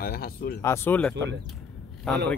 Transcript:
Es azul. Azules también. Tan